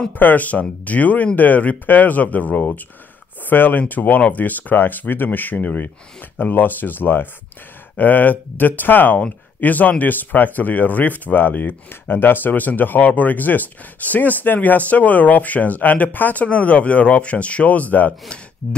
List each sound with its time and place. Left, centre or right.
0.2 s speech: left
16.4 s speech: left